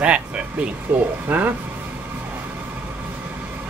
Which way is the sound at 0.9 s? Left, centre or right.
Right.